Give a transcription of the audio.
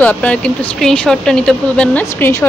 তো আপনারা কিন্তু স্ক্রিনশটটা নিতে ভুলবেন না। স্ক্রিনশট।